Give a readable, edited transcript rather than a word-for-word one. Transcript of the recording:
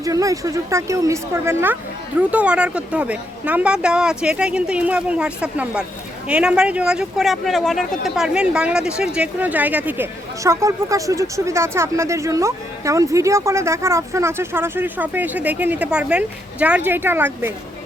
জন্য এই সুযোগটা কেউ মিস করবেন না, দ্রুত অর্ডার করতে হবে। নাম্বার দেওয়া আছে, এটাই কিন্তু ইমো এবং হোয়াটসঅ্যাপ নাম্বার। এই নাম্বারে যোগাযোগ করে আপনারা অর্ডার করতে পারবেন বাংলাদেশের যে কোনো জায়গা থেকে। সকল প্রকার সুযোগ সুবিধা আছে আপনাদের জন্য, যেমন ভিডিও কলে দেখার অপশন আছে, সরাসরি শপে এসে দেখে নিতে পারবেন যার যেটা লাগবে।